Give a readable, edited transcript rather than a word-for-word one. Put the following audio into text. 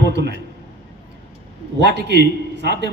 పోతున్నాయి. వాటికి సాధ్యం.